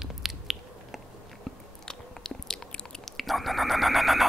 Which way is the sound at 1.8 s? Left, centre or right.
Centre.